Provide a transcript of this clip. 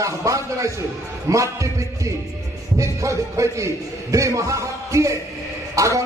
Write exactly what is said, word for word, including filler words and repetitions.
আহ্বান জনাইছো, মাতৃ পিতৃ, শিক্ষক শিক্ষয়িত্ৰী, দুই মহাশক্তিয়ে। আগন্তুক।